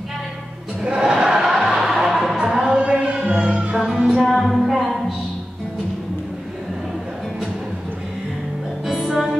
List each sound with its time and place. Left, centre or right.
0.8 s music: centre
3.0 s music: right
3.7 s music: centre
8.8 s music: centre